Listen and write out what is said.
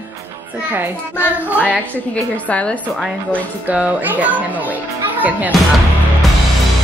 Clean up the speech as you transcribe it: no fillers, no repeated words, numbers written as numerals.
It's okay. I actually think I hear Silas, so I am going to go and get him awake. Get him up.